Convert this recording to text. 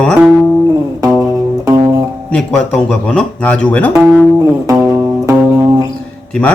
ကနှစ်ကွက်သုံးကွက်ပေါ့နော်ငါးကြိုးပဲနော်။ ဒီမှာ။